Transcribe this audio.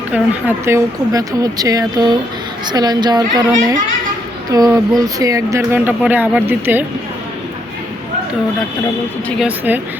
কারণ হাতেও খুব ব্যথা হচ্ছে এত স্যালাইন যাওয়ার কারণে। তো বলছে 1-1.5 ঘন্টা পরে আবার দিতে। তো ডাক্তাররা বলছে ঠিক আছে।